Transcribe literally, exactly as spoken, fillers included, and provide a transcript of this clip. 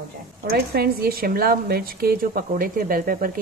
Alright friends, ये शिमला मिर्च के जो पकोड़े थे बेल पेपर के।